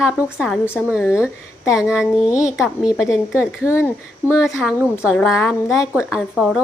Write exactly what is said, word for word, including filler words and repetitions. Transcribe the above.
าพลูกสาวอยู่เสมอ แต่งานนี้กลับมีประเด็นเกิดขึ้น เมื่อทางหนุ่มศรรามได้กด unfollow.